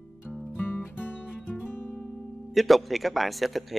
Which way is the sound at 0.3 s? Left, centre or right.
Left.